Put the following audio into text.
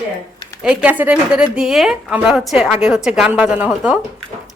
এই ক্যাসেটের ভিতরে দিয়ে আমরা হচ্ছে আগে হচ্ছে গান বাজানো হতো।